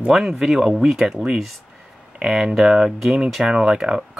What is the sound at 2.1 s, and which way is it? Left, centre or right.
Speech, centre.